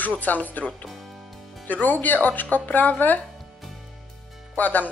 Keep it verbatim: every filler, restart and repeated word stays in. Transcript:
Wrzucam z drutu drugie oczko prawe, wkładam.